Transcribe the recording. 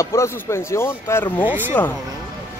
La pura suspensión está hermosa.